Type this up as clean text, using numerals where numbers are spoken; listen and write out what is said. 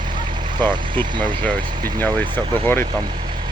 Так, тут ми вже ось піднялися до гори, там.